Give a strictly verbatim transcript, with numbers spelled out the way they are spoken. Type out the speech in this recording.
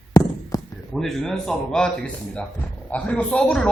네, 보내주는 서브가 되겠습니다. 아, 그리고 서브를